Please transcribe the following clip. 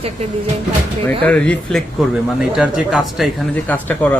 একটা ডিজাইন থাকবে। মানে এটা রিফ্লেক্ট করবে, মানে এটার যে কাজটা, এখানে যে কাজটা করা।